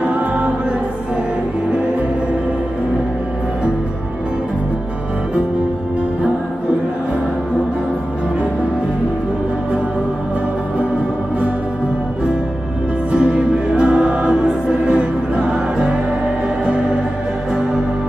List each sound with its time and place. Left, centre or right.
0.0 s music: right
13.1 s music: centre